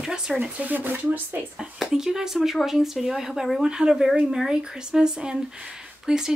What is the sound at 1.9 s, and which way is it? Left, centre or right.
Speech, centre.